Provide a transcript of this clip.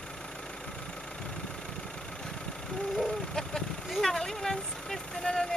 Dwi'n cael i hwnna'n chwerthin arno ni.